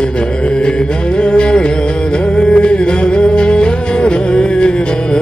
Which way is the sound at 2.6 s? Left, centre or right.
Left.